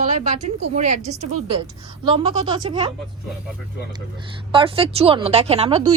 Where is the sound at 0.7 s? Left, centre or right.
Right.